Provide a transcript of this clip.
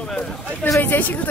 Dowiedzieliście, kto to